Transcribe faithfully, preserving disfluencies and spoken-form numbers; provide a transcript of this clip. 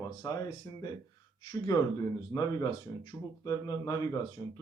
Sayesinde şu gördüğünüz navigasyon çubuklarını navigasyon.